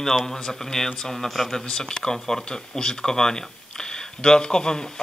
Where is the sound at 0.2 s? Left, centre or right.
Centre.